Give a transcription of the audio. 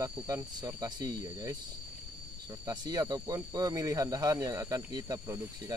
Lakukan sortasi ya guys. Sortasi ataupun pemilihan dahan yang akan kita produksikan.